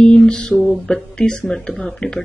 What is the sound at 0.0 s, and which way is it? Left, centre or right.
Mantra, left.